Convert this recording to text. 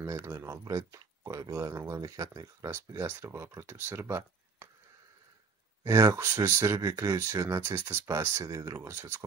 Madeleine Albright, koja je bila jedan od glavnih ratnih jastrebova protiv Srba. Iako su je Srbi krijući od nacista spasili u Drugom svetskom.